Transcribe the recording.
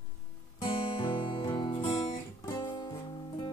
(no speech)